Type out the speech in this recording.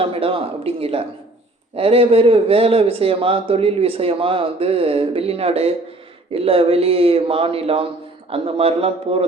இடம் அப்படிங்கல. நிறைய பேர் வேலை விஷயமா தொழில் விஷயமா வந்து வெளிநாடு இல்லை வெளி மாநிலம் அந்த மாதிரிலாம் போகிற.